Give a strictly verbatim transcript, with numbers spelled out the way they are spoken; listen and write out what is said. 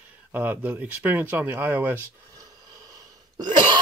Uh, the experience on the iOS.